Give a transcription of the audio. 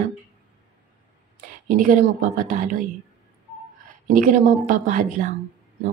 Hindi ka na magpapatalo eh. Hindi ka na magpapahadlang, no?